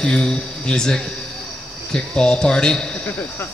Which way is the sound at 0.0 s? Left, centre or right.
Centre.